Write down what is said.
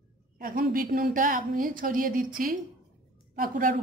এখন বিট নুনটা আমি ছড়িয়ে দিচ্ছি পাকুড়ার।